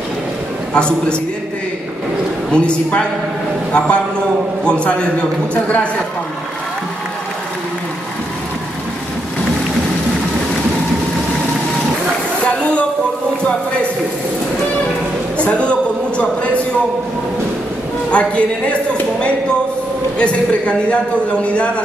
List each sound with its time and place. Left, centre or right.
0.7 s a man's voice: left
2.5 s a man's voice: left
12.4 s a sound: left
15.3 s speech: left
18.1 s a man's voice: left
20.2 s a man's voice: left